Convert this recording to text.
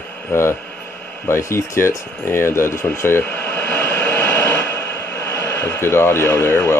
by Heathkit, and I just want to show you. That's good audio there. Well,